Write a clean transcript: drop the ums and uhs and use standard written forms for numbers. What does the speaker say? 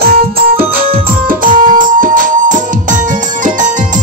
(no speech)